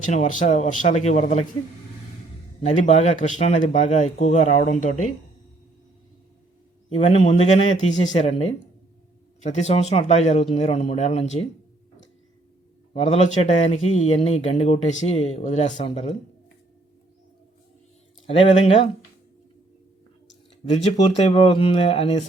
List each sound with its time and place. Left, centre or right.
0.1 s speech: left
2.6 s speech: left
6.9 s speech: left
12.9 s speech: left
18.3 s speech: left
20.7 s speech: left